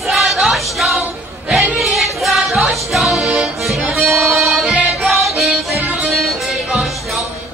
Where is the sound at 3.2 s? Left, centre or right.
Right.